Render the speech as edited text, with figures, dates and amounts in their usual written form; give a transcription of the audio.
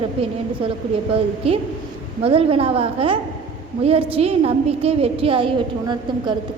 என்று சொல்லக்கூடிய பகுதிக்கு முதல் வினாவாக முயற்சி, நம்பிக்கை, வெற்றி ஆகியவற்றை உணர்த்தும் கருத்து.